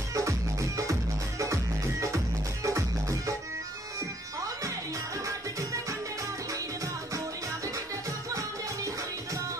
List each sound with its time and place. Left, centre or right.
0.1 s music: right
5.2 s music: right
8.3 s music: right